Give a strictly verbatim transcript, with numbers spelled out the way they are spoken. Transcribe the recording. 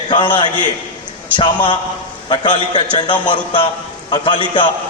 ಕಾರಣ ಆಗಿ ಕ್ಷಾಮ, ಅಕಾಲಿಕ ಚಂಡಮಾರುತ, ಅಕಾಲಿಕ.